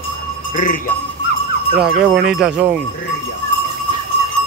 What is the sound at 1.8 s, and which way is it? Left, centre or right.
Speech, centre.